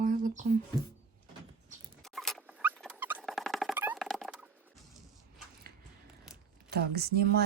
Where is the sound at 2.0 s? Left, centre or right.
Centre.